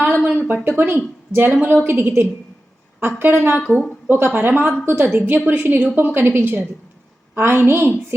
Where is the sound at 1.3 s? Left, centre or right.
Right.